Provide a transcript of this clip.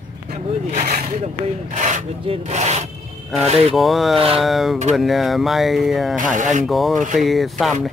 Đây có vườn mai Hải Anh có cây sam này.